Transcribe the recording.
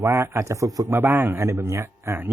ว่าอาจจะฝึกมาบ้างอะไรแบบเนี้ย